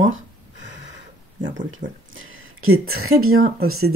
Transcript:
Il y a un poil qui vole. Qui est très bien, c'est